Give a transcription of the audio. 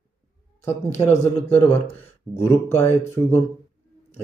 Tatminkar hazırlıkları var. Grup gayet uygun.